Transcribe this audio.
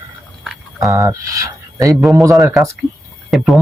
আর এই ব্রহ্মজালের কাজ কি? এই